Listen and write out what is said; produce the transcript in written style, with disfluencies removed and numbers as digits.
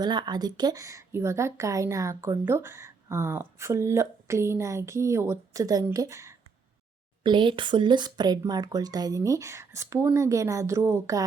ಅದಕ್ಕೆ ಇವಾಗ ಕಾಯಿನ ಹಾಕ್ಕೊಂಡು ಫುಲ್ ಕ್ಲೀನಾಗಿ ಒತ್ತದಂಗೆ plate full spread ಮಾಡ್ಕೊಳ್ತಾ ಇದ್ದೀನಿ. ಸ್ಪೂನಿಗೇನಾದರೂ.